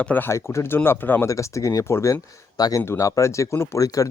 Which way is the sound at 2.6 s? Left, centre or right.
Left.